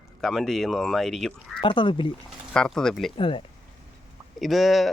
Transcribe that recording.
Comment ചെയ്യുന്നത് നന്നായിരിക്കും. കറുത്ത തിപ്പിലി. കറുത്ത തിപ്പിലി. അതെ. ഇത്.